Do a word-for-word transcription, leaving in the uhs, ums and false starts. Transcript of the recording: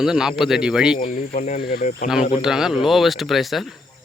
வந்து நாற்பது அடி வழி நீ பண்ணான்னு கேட்டு. நம்ம கொடுத்துறாங்க. Lowest price sir.